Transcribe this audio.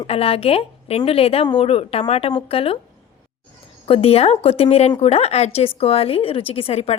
అలాగే 2 లేదా 3 టమాటా ముక్కలు, కొద్దిగా కొత్తిమీరని కూడా యాడ్ చేసుకోవాలి రుచికి సరిపడా.